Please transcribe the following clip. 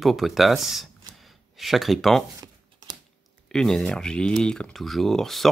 Hippopotas, Chacripan, une énergie, comme toujours,